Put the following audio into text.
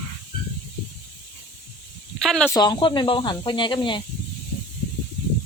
ขั้นละสองคนเป็นบ่หันพ่อใหญ่ก็มีไง